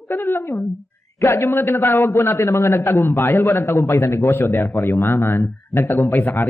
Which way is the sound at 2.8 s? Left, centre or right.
Left.